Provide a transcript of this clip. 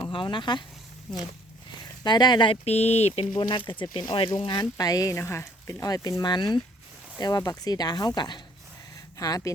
ของเขานะคะ นี่ รายได้รายปีเป็นโบนัสก็จะเป็นอ้อยโรงงานไปนะคะ เป็นอ้อยเป็นมัน แต่ว่าบักซีดาเขาก็ หาเป็น